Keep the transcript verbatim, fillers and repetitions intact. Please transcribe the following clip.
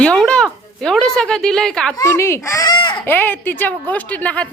एवढं एवढं सगळं दिलंय का आतुनी? ए, तिच्या गोष्टींना हात.